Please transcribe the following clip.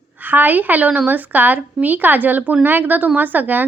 हाय, hello, नमस्कार. मी काजल पुन्हा एकदा तुम्हा सगळ्यांचं.